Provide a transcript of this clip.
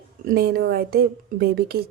నేను అయితే బేబీకి.